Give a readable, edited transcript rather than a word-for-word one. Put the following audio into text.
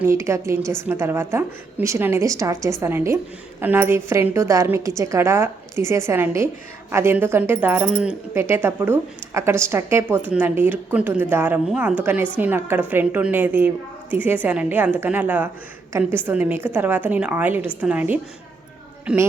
నీట్గా క్లీన్ చేసుకున్న తర్వాత మిషన్ అనేది స్టార్ట్ చేస్తానండి. నాది ఫ్రంట్ దారం ఎక్కించే కాడ తీసేసానండి. అది ఎందుకంటే దారం పెట్టేటప్పుడు అక్కడ స్ట్రక్ అయిపోతుందండి, ఇరుక్కుంటుంది దారము. అందుకనేసి నేను అక్కడ ఫ్రంట్ ఉండేది తీసేసానండి, అందుకని అలా కనిపిస్తుంది మీకు. తర్వాత నేను ఆయిల్ ఇడుస్తున్నానండి.